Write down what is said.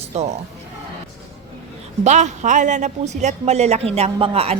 Bahala na po sila at malalaki ng mga anak.